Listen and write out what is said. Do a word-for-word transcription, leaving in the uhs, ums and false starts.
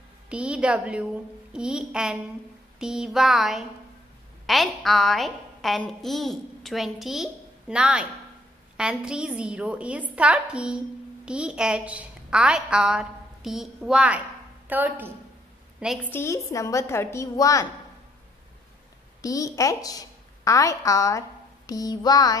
T W E N T Y N I N E, twenty-nine. And three zero is thirty. T H I R T Y, thirty. Next is number thirty-one. T H I R T Y.